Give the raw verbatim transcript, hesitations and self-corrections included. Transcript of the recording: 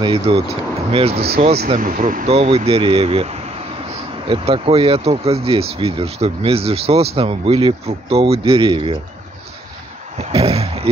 Идут между соснами фруктовые деревья. Это такое я только здесь видел, чтобы между соснами были фруктовые деревья.